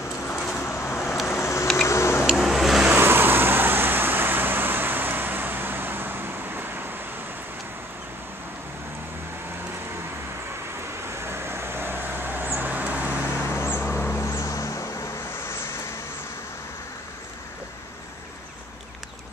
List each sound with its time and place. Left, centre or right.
0.3 s vehicle: centre
0.8 s vehicle: left
2.2 s vehicle: centre
2.9 s vehicle: right
11.1 s vehicle: right
13.8 s music: left
15.3 s vehicle: left